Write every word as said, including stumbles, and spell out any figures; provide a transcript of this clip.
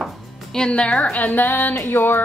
in there, and then your